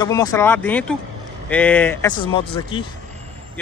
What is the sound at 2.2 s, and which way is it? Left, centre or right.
Speech, centre.